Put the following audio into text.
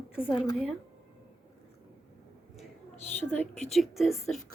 Kızarmaya. Şu da küçüktü. Sırf.